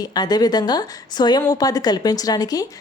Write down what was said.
అదేవిధంగా స్వయం ఉపాధి కల్పించడానికి.